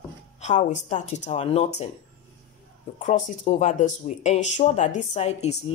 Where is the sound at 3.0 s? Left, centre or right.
Left.